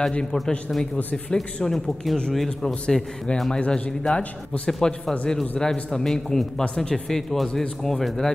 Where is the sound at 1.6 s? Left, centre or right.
Centre.